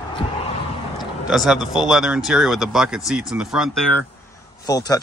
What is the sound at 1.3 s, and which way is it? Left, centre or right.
Speech, centre.